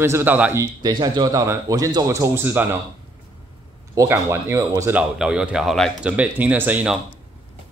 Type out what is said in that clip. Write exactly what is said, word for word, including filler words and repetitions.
边是不是到达一？等一下就要到了。我先做个错误示范哦。我敢玩，因为我是老老油条。好，来准备听那声音哦。